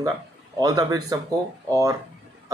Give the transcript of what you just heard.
All the best सबको। और।